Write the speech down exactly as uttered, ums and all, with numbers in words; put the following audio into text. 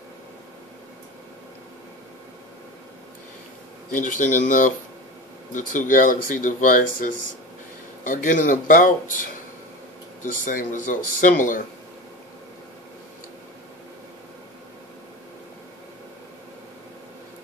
Interesting enough, the two Galaxy devices are getting about the same result, similar.